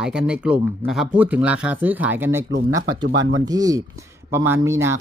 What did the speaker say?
ายกันในกลุ่มนะครับ พูดถึงราคาซื้อขายกันในกลุ่มณปัจจุบันวันที่ประมาณมีนา